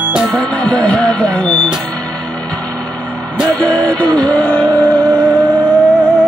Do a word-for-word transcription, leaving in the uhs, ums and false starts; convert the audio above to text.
Open up the heaven, make it rain.